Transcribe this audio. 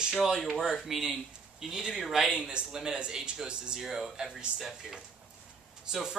Show all your work, meaning you need to be writing this limit as h goes to 0 every step here. So